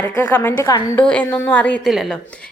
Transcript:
ആരൊക്കെ കമൻറ്റ് കണ്ടു എന്നൊന്നും അറിയത്തില്ലല്ലോ.